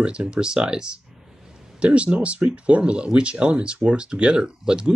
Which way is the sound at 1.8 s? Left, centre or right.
Right.